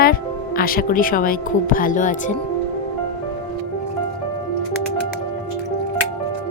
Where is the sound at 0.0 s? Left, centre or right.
Centre.